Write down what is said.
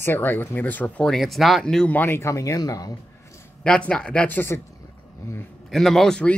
Sit right with me, this reporting. It's not new money coming in, though. That's just a... In the most recent